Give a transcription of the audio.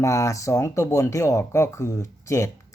มา 2 ตัวบนที่ออกก็คือ 7